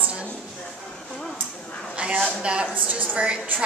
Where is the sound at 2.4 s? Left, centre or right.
Right.